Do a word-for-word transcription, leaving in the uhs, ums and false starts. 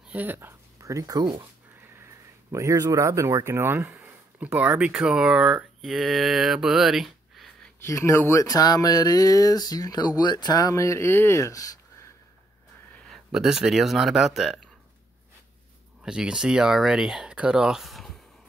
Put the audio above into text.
Yeah, pretty cool. But here's what I've been working on. Barbie car. Yeah, buddy. You know what time it is. You know what time it is. But this video is not about that. As you can see, I already cut off.